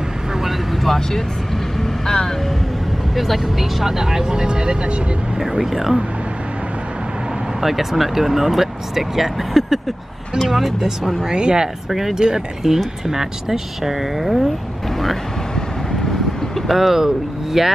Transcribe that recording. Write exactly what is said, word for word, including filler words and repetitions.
For one of the boudoir shoots. Um, it was like a face shot that I wanted to edit that she didn't. There we go. Well, I guess we're not doing the lipstick yet. And you wanted this one, right? Yes, we're gonna do a pink to match the shirt. More. Oh, yes.